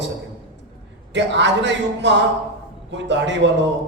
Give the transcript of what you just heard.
શકે કે આજના યુગમાં કોઈ દાઢીવાળો.